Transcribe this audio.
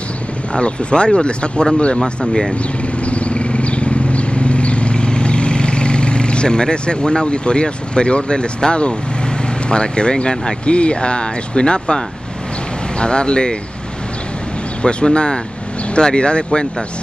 A los usuarios le está cobrando de más también. Se merece una auditoría superior del Estado para que vengan aquí a Escuinapa a darle pues una claridad de cuentas.